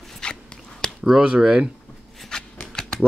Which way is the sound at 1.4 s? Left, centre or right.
Centre.